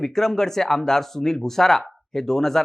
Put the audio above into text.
विक्रमगडचे आमदार सुनील भुसारा हे 2000.